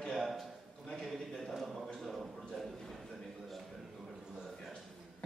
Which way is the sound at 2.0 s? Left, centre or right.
Centre.